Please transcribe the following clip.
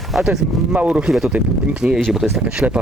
Ale to jest mało ruchliwe tutaj, nikt nie jeździ, bo to jest taka ślepa.